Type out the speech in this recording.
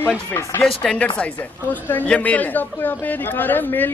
पंच face, ये standard size है, तो ये मेल है। आपको यहाँ पे दिखा रहे हैं मेल।